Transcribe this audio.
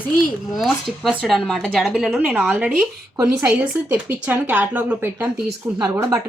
Most requested అనమాట జడబిళ్ళలు. నేను already కొన్ని సైజెస్ తెప్పించాను, క్యాటలాగ్లో పెట్టాను, తీసుకుంటున్నారు కూడా. బట్